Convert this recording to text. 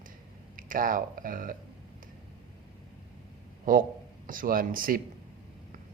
9 6 ส่วน 10